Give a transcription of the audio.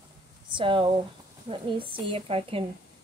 So let me see if I can.